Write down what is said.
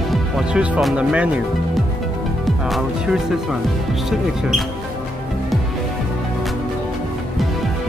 Or choose from the menu. I will choose this one, signature.